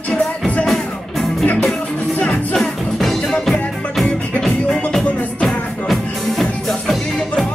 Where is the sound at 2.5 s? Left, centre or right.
Centre.